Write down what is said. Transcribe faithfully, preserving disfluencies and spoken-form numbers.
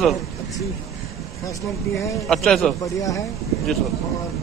Sir. अच्छी facility है। अच्छा है सर। बढ़िया है। जी सर। और।